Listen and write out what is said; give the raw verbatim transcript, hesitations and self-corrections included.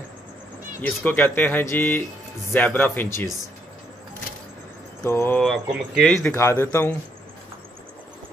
इसको कहते हैं जी ज़ेबरा फिंचेस। तो आपको मैं केज दिखा देता हूँ।